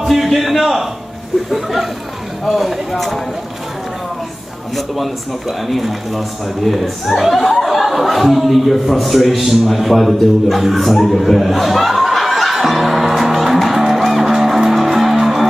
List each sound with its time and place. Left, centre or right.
0.0 s a man's voice: centre
4.7 s speech: centre